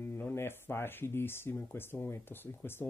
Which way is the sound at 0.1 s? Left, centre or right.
Left.